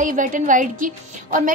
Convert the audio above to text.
Wait and wild की। और मैं।